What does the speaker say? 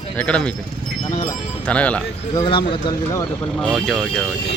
ఎక్కడ మీకు? తనగల. తనగల. జోగులాంబ గద్వాల జిల్లా, వడ్డపల్లి. Okay okay okay.